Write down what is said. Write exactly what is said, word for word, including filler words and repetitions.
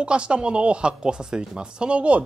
硬化したものを発酵させていきます。その後、